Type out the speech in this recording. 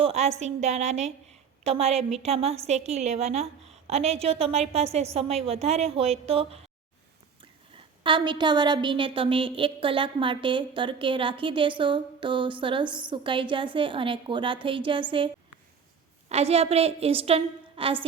આ સિંગદાણાને તમારે મીઠામાં શેકી લેવાના અને જો તમારી પાસે સમય વધારે હોય તો આ મીઠાવાળા બીને તમે 1 કલાક માટે તડકે રાખી દેશો તો સરસ સુકાઈ જશે અને કોરા થઈ જશે. આજે આપણે ઇન્સ્ટન્ટ આ.